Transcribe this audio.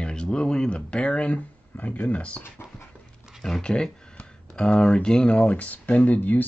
Damage Lily, the Baron. My goodness. Okay. Regain all expended use.